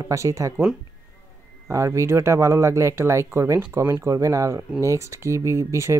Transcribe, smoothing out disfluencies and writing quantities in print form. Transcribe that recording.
পাশেই থাকুন। আর ভিডিওটা ভালো লাগলে একটা লাইক করবেন, কমেন্ট করবেন, আর নেক্সট কী বিষয়ে।